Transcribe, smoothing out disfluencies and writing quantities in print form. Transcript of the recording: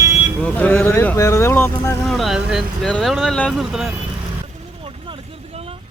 വെറുതെ ബ്ലോക്ക് ഉണ്ടാക്കണ ഇവിടെ. വെറുതെ ഇവിടെ എല്ലാവരും നിർത്തണേ. റോഡിൽ നടുക്ക് നിർത്തിക്കാണല്ലോ.